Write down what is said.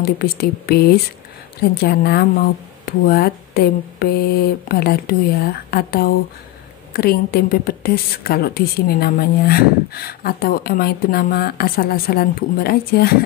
Tipis-tipis. Rencana mau buat tempe balado ya, atau kering tempe pedes kalau di sini namanya, atau emang itu nama asal-asalan Bu Mbar aja.